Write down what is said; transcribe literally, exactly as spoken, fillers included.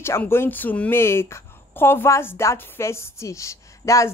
I'm going to make covers that first stitch. That's